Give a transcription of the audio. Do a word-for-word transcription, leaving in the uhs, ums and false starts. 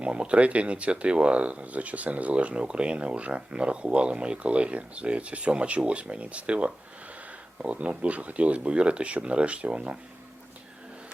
По-моєму, третя ініціатива. За часи незалежної України вже нарахували мої колеги, здається, сьома чи восьма ініціатива. От, ну, дуже хотілося б вірити, щоб нарешті воно.